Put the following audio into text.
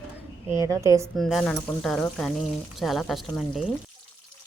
ఏదో తీస్తుంది అని అనుకుంటారు, కానీ చాలా కష్టమండి.